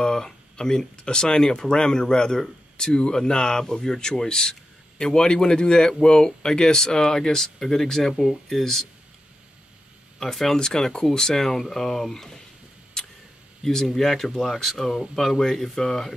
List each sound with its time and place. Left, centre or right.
0.0 s a man's voice: centre
10.1 s speech: centre
10.5 s speech: centre
13.0 s a sound: centre
13.8 s speech: centre